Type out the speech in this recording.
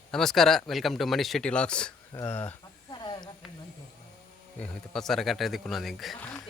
ನಮಸ್ಕಾರ, welcome to Manish Shetty vlogs. 10,000 ಕಟ್ಟೆ ದಿಕ್ಕು ನಾನು.